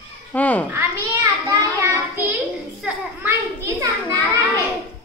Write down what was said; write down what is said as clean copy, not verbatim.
आम्ही आता यातील माहिती सांगणार आहे.